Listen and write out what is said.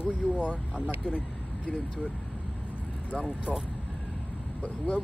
Who you are, I'm not going to get into it because I don't talk. But whoever.